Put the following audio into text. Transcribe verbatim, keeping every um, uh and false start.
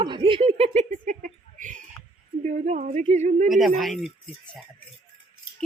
দাদা আরে কি সুন্দর। ওইটা ভাই নিচ্ছে হাতে।